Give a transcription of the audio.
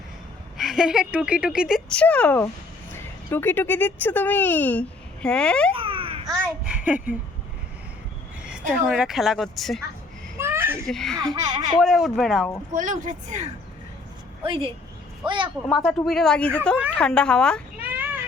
টুকি টুকি দিচ্ছ, টুকি টুকি দিচ্ছ তুমি, হ্যাঁ। তো এখন এরা খেলা করছে। করে উঠবে না ও। কোলে উঠাচ্ছে না। ওই যে, ওই দেখো। মাথা টুপিটা লাগিয়ে দিত, ঠান্ডা হাওয়া।